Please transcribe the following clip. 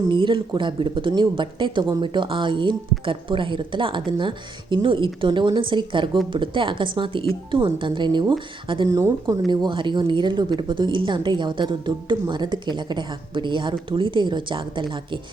ನೀರಲ್ಲಿ ಕೂಡ ಬಿಡ್ಬೋದು. ನೀವು ಬಟ್ಟೆ ತೊಗೊಂಬಿಟ್ಟು ಆ ಏನು ಕರ್ಪೂರ ಇರುತ್ತಲ್ಲ ಅದನ್ನು ಇನ್ನೂ ಇತ್ತು ಅಂದರೆ ಒಂದೊಂದು ಸರಿ ಕರ್ಗೋಗ್ಬಿಡುತ್ತೆ. ಅಕಸ್ಮಾತ್ ಇತ್ತು ಅಂತಂದರೆ ನೀವು ಅದನ್ನು ನೋಡಿಕೊಂಡು ನೀವು ಹರಿಯೋ ನೀರಲ್ಲೂ ಬಿಡ್ಬೋದು, ಇಲ್ಲಾಂದರೆ ಯಾವುದಾದ್ರೂ ದೊಡ್ಡ ಮರದ ಕೆಳಗಡೆ ಹಾಕಿಬಿಡಿ, ಯಾರು ತುಳಿದೇ ಇರೋ ಜಾಗದಲ್ಲಿ ಹಾಕಿ.